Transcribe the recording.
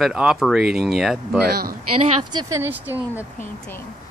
It operating yet, but... No, and I have to finish doing the painting.